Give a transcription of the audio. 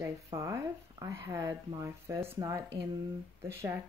Day 5, I had my first night in the shack.